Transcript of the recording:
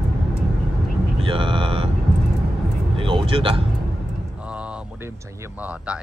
Bây giờ đi ngủ trước đã. Một đêm trải nghiệm ở tại.